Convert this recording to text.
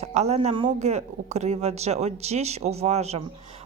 Ale nie mogę ukrywać, że od dziś uważam.